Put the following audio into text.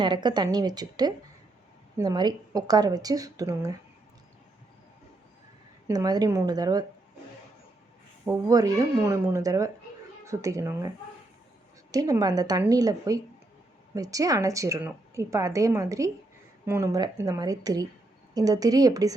நிறக்க தண்ணி வச்சுக்கிட்டு இந்த மாதிரி உட்கார வச்சு சுற்றணுங்க. இந்த மாதிரி 3 தடவை, ஒவ்வொரு இதுவும் 3 3 தடவை சுற்றிக்கணுங்க. சுற்றி நம்ம அந்த தண்ணியில் போய் வச்சு அணைச்சிடணும். இப்போ அதே மாதிரி 3 முறை இந்த மாதிரி திரி. இந்த திரி எப்படி